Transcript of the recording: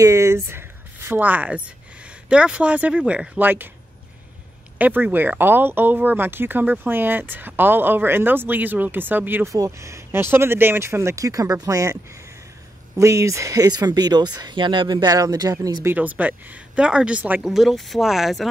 Is flies. There are flies everywhere, like everywhere, all over my cucumber plant, all over. And those leaves were looking so beautiful. Now, some of the damage from the cucumber plant leaves is from beetles. Y'all know I've been bad on the Japanese beetles, but there are just like little flies.